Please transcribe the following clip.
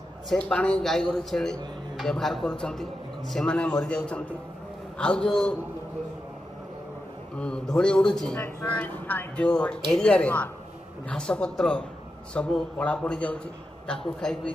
ସେ ପାଣି ଗାଈ ଗୋରୁ ଛେଳି ବ୍ୟବହାର କରୁଛନ୍ତି, ସେମାନେ ମରିଯାଉଛନ୍ତି। ଆଉ ଯେଉଁ ଧୂଳି ଉଡ଼ୁଛି, ଯେଉଁ ଏରିଆରେ ଘାସପତ୍ର ସବୁ କଳା ପଡ଼ିଯାଉଛି, ତାକୁ ଖାଇକି।